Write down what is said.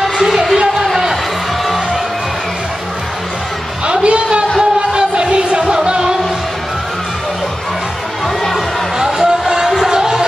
切给第二棒了。好，第二棒过弯了才可以小跑道哦。好，过弯。